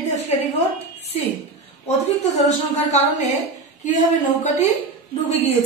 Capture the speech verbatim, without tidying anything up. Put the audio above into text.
The ferryboat sink. অতিরিক্ত জনসংখ্যার কারণে কিভাবে নৌকাটি ডুবে গিয়েছে?